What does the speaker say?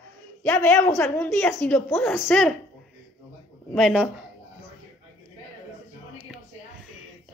Ya veamos algún día si lo puedo hacer. Bueno.